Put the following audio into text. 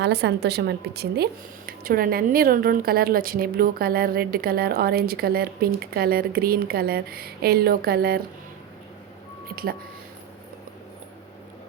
సంతోషం అనిపించింది. చూడండి, అన్నీ రెండు రెండు కలర్లు వచ్చినాయి. Blue colour, red colour, orange colour, pink colour, green colour, yellow colour ఇట్లా.